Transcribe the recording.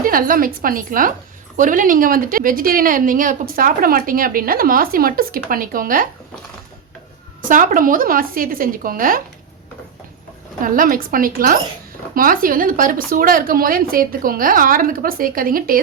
நல்லா மிக்ஸ் பண்ணிக்கலாம். ஒருவேளை நீங்கள் வந்துட்டு வெஜிடேரியனாக இருந்தீங்க, அப்போ சாப்பிட மாட்டீங்க அப்படின்னா அந்த மாசி மட்டும் ஸ்கிப் பண்ணிக்கோங்க. சாப்பிடும் போது மாசி சேர்த்து செஞ்சுக்கோங்க. நல்லா மிக்ஸ் பண்ணிக்கலாம். மாசி வந்து அந்த பருப்பு சூடாக இருக்கும் போதே சேர்த்துக்கோங்க. ஆறுனதுக்கப்புறம் சேர்க்காதீங்க, டேஸ்ட்.